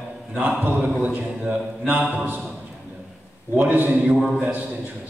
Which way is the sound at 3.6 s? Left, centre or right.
Right.